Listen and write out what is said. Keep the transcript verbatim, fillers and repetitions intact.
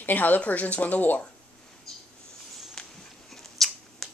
And how the Persians won the war.